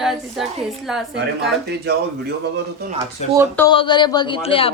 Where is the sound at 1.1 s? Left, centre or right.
Right.